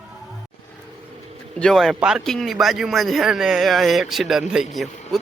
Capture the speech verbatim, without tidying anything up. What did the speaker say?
જો અહીંયા પાર્કિંગની બાજુમાં જ છે ને એક્સિડન્ટ થઈ ગયું.